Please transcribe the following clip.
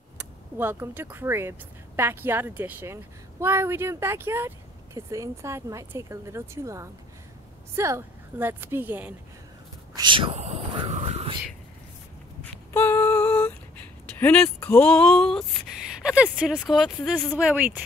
Welcome to Cribz, backyard edition. Why are we doing backyard? Because the inside might take a little too long. So, let's begin. Tennis courts. At this tennis courts, this is where we